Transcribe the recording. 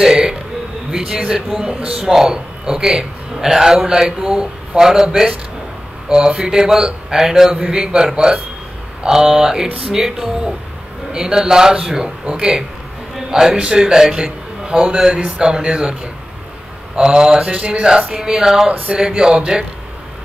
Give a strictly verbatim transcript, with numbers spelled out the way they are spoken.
Which is too small, okay, and I would like to, for the best uh, fitable and uh, viewing purpose, uh, it's need to in the large view. Okay, I will show you directly how the this command is working. Uh, system is asking me now select the object.